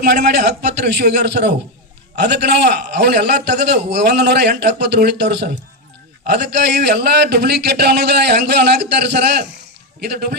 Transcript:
ಮಾಡಿ ಮಾಡಿ ಹಕ್ಕುಪತ್ರ ವಿಷಯ ಹೋಗ್ಯಾರ ಸರ್ ಅವು. ಅದಕ್ಕೆ ನಾವು ಅವನ್ನೆಲ್ಲ ತೆಗೆದು 108 ಹಕ್ಕುಪತ್ರ ಉಳಿತಾವ್ರ ಸರ್. ಅದಕ್ಕೆ ಇವೆಲ್ಲ ಡೂಪ್ಲಿಕೇಟ್ ಅನ್ನೋದು ಹೆಂಗೋ ಅನ್ನಾಕತ್ತಾರೆ ಸರ್. ಇದು ಡೂಪ್ಲಿಕೇಟ್.